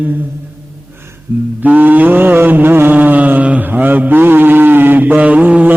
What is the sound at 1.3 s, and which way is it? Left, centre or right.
Humming, right.